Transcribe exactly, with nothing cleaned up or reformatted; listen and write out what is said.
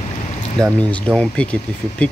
That means don't pick it. If you pick